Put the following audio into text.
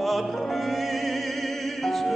(no speech)